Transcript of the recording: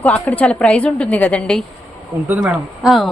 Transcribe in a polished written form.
అక్కడ చాలా ప్రైస్ ఉంటుంది కదండి. ఉంటుంది మేడం.